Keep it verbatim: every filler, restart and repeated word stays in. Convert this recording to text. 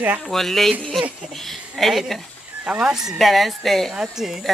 Wallahi. Ay Tamasi. Darase. Ate.